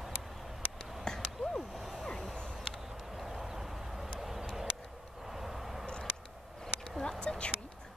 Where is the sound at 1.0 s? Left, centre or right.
Left.